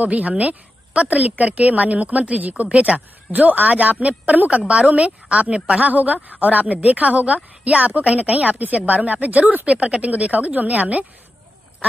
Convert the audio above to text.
भी हमने पत्र लिख करके माननीय मुख्यमंत्री जी को भेजा, जो आज आपने प्रमुख अखबारों में आपने पढ़ा होगा और आपने देखा होगा, या आपको कहीं ना कहीं आप किसी अखबारों में आपने जरूर उस पेपर कटिंग को देखा होगा जो हमने।